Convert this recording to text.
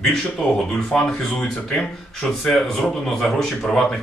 Більше того, Дульфан хизується тим, що це зроблено за гроші приватних.